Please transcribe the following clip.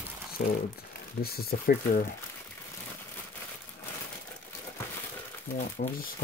So this is the figure. Well, I'm just